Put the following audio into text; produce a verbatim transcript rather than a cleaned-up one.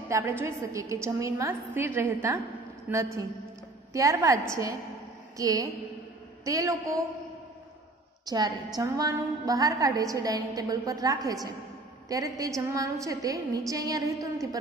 તે આપણે જોઈ શકીએ કે જમીનમાં સ્થિર રહેતા નથી. ત્યારબાદ છે કે તે લોકો જ્યારે જમવાનું બહાર કાઢે છે, ડાઇનિંગ ટેબલ પર રાખે છે, ત્યારે તે જમવાનું છે તે નીચે અહીંયા રહેતું નથી.